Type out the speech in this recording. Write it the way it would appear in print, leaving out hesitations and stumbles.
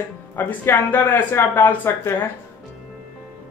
अब इसके अंदर ऐसे आप डाल सकते हैं।